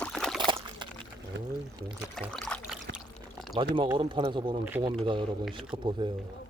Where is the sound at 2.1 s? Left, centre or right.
Centre.